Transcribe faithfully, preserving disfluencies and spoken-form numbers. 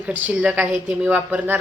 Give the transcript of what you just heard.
तिखट शिल्लक आहे ते मी वापरणार.